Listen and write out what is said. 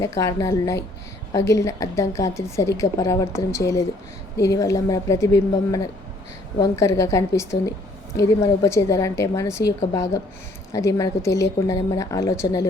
కారణాలున్నాయి. పగిలిన అద్దం కాంతిని సరిగ్గా పరావర్తనం చేయలేదు. దీనివల్ల మన ప్రతిబింబం మన వంకరగా కనిపిస్తుంది. ఇది మన ఉపచేతన అంటే మనసు యొక్క భాగం. అది మనకు తెలియకుండానే మన ఆలోచనలు.